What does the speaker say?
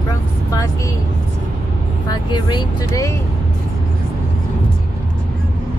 Sobrang foggy. Foggy rain today.